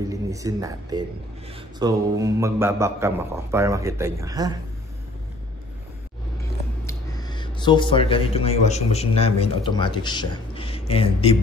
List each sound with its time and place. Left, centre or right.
0.1 s a man's voice: centre
6.9 s a man's voice: centre